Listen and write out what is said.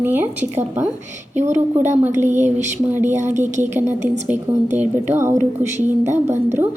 ಮನೆಯ ಚಿಕ್ಕಪ್ಪ. ಇವರು ಕೂಡ ಮಗಳಿಗೆ ವಿಶ್ ಮಾಡಿ ಹಾಗೆ ಕೇಕನ್ನು ತಿನ್ನಿಸ್ಬೇಕು ಅಂತ ಹೇಳ್ಬಿಟ್ಟು ಅವರು ಖುಷಿಯಿಂದ ಬಂದರು.